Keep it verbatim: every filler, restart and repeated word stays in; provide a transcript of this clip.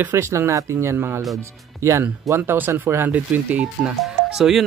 Refresh lang natin yan mga lods. Yan, one thousand four hundred twenty-eight na. So yun.